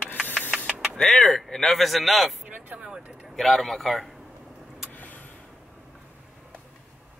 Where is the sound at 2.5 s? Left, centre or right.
Right.